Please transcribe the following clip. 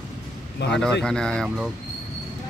हांडवा खाने आए हम लोग।